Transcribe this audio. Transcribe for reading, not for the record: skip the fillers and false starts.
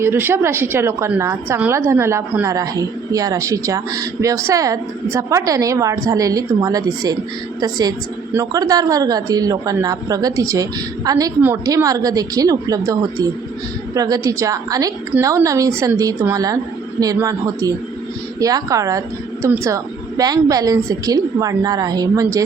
वृषभ राशीच्या लोकांना चांगला धनलाभ होणार आहे. या राशीच्या व्यवसायात झपाट्याने वाढ झालेली तुम्हाला दिसेल. तसेच नोकरदार वर्गातील लोकांना प्रगतीचे अनेक मोठे मार्ग देखील उपलब्ध होतील. प्रगतीच्या अनेक नवनवीन संधी तुम्हाला निर्माण होतील. या काळात तुमचं बँक बॅलन्स देखील वाढणार आहे. म्हणजे.